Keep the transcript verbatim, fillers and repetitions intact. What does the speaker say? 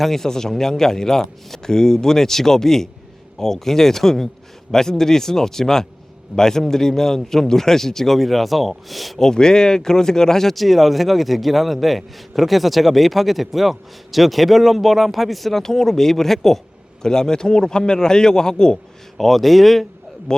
있어서 정리한 게 아니라 그분의 직업이 어 굉장히 좀 말씀드릴 수는 없지만 말씀드리면 좀 놀라실 직업이라서 어 왜 그런 생각을 하셨지라는 생각이 들긴 하는데, 그렇게 해서 제가 매입하게 됐고요. 지금 개별 넘버랑 파비스랑 통으로 매입을 했고, 그 다음에 통으로 판매를 하려고 하고, 어 내일 뭐.